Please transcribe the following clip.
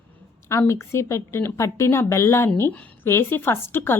ఆ మిక్సీ పట్టిన బెల్లాన్ని వేసి ఫస్ట్.